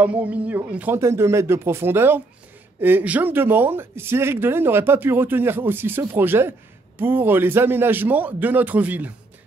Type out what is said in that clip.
Hameau une trentaine de mètres de profondeur. Et je me demande si Éric Delay n'aurait pas pu retenir aussi ce projet pour les aménagements de notre ville.